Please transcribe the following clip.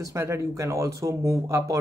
This method you can also move up or